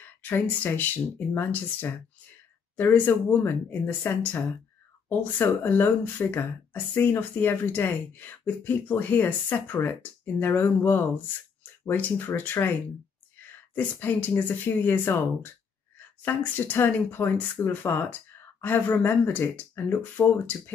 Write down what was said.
Train station in Manchester. There is a woman in the centre, also a lone figure, a scene of the everyday, with people here separate in their own worlds, waiting for a train. This painting is a few years old. Thanks to Turning Point School of Art, I have remembered it and look forward to